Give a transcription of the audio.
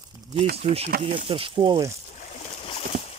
Действующий директор школы.